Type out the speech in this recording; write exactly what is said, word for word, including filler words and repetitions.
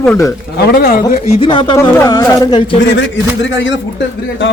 ഉണ്ട്. അവിടെ അത് ഇതിനകത്താണ് അവർ ആഹാരം കഴിച്ചത്. ഇവര് ഇവര് ഇത് ഇവര് കഴിക്കുന്ന ഫുഡ്, ഇവര് കഴിക്കുന്ന.